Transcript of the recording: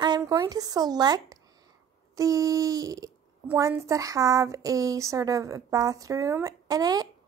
I'm going to select the ones that have a sort of bathroom in it.